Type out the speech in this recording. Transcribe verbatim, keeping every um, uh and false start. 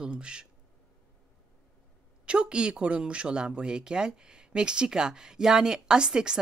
Bulmuş. Çok iyi korunmuş olan bu heykel, Meksika yani Aztek.